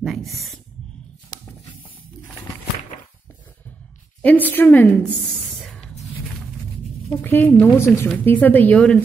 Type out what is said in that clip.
Nice. Instruments. Okay, nose instruments. These are the ear